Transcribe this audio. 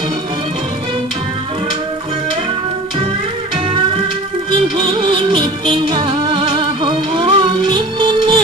जिन्हें मिटना हो वो मिटने।